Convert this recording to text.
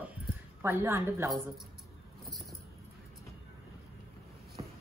పళ్ళు and blouse.